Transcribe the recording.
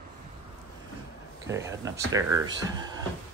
Okay, heading upstairs.